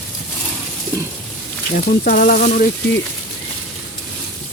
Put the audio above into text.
এখন চারা লাগানোর একটি।